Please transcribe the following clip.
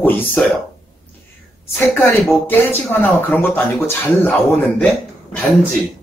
있어요. 색깔이 뭐 깨지거나 그런 것도 아니고 잘 나오는데 단지.